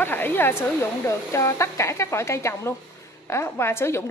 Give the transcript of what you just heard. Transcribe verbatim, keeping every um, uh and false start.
Có thể sử dụng được cho tất cả các loại cây trồng luôn. Đó, và sử dụng.